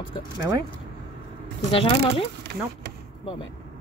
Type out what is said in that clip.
En tout cas. Ben ouais. Tu les as jamais mangé? Non. Bon, ben.